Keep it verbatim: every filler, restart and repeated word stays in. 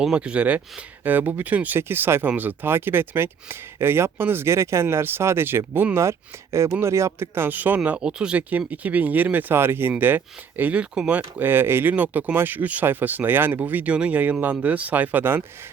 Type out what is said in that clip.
Olmak üzere e, bu bütün sekiz sayfamızı takip etmek. E, yapmanız gerekenler sadece bunlar. E, bunları yaptıktan sonra otuz Ekim iki bin yirmi tarihinde Eylül Kuma, e, Eylül nokta kumaş üç sayfasında, yani bu videonun yayınlandığı sayfadan